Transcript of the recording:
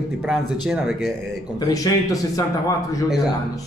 Pranzo e cena, perché 364 giorni all'anno.